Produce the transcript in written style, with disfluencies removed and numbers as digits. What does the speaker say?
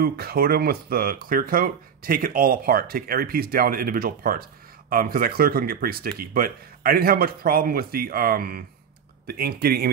Coat them with the clear coat, take it all apart, take every piece down to individual parts, because that clear coat can get pretty sticky. But I didn't have much problem with the ink getting.